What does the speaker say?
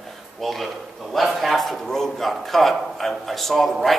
Well, the left half of the road got cut. I saw the right